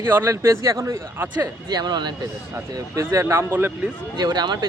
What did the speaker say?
কি online page কি এখন আছে? জি, আমার অনলাইন পেজ আছে। আচ্ছা, পেজের নাম বললে প্লিজ। জি, ওটা আমার।